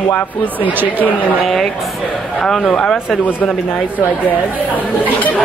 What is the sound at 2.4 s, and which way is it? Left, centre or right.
Speech, centre.